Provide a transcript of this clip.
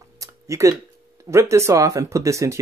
You could rip this off and put this into